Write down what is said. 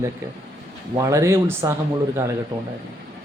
വളരെ ഉത്സാഹമുള്ളൊരു കാലഘട്ടം ഉണ്ടായിരുന്നു.